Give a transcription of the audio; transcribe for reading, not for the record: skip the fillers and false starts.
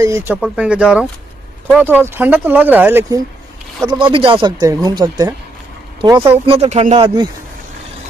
ये चप्पल पहन के जा रहा हूँ। थोड़ा थोड़ा ठंडा तो लग रहा है, लेकिन मतलब अभी जा सकते हैं, घूम सकते हैं। थोड़ा सा उतना तो ठंडा आदमी।